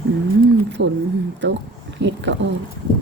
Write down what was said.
ฝนตก เห็ดก็ออก